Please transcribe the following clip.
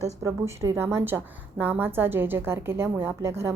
प्रभू श्रीरामांच्या नामाचा जय जयकार केल्यामुळे आपल्या घरामध्ये.